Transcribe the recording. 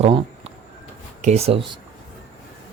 அப்புறம் கேசவ்ஸ்.